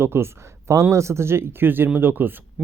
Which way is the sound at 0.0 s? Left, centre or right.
Right.